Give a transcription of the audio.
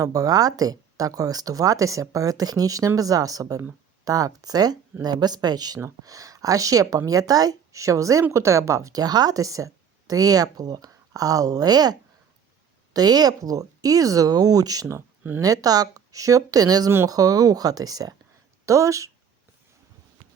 Брати та користуватися піротехнічними засобами. Так, це небезпечно. А ще пам'ятай, що взимку треба вдягатися тепло, але тепло і зручно. Не так, щоб ти не змог рухатися. Тож.